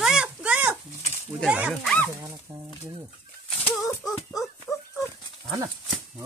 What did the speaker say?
गयो गयो। उता भयो। हान।